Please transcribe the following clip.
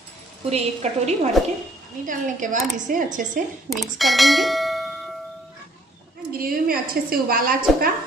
पूरे एक कटोरी भर के। पानी डालने के बाद इसे अच्छे से मिक्स कर देंगे। ग्रेवी में अच्छे से उबाल आ चुका।